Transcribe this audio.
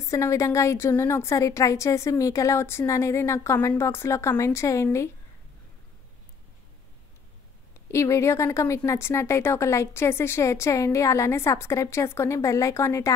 చూస్తున్న విధంగా ఈ జున్నును ఒకసారి ట్రై చేసి మీకు ఎలా వచ్చిందనేది నాకు కామెంట్ బాక్స్లో కమెంట్ చేయండి. ఈ వీడియో కనుక మీకు నచ్చినట్టయితే ఒక లైక్ చేసి షేర్ చేయండి. అలానే సబ్స్క్రైబ్ చేసుకొని బెల్ ఐకాన్ని ట్యాప్.